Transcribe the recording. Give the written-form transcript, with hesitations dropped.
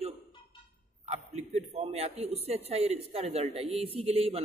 जो आप liquid form में आती है उससे अच्छा ये इसका रिजल्ट है। ये इसी के लिए ही बना।